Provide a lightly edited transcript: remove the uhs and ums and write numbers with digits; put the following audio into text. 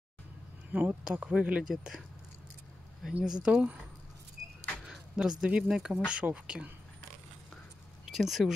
Вот так выглядит гнездо дроздовидной камышовки. Птенцы уже.